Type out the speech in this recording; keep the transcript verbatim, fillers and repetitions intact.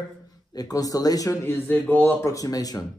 A constellation is the goal approximation.